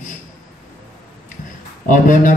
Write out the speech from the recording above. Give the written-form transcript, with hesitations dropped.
Obo.